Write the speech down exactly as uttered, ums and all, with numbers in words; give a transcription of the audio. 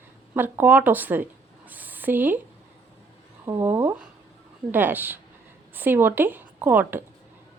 మరి కాట్ వస్తుంది, C O dash C O T cot.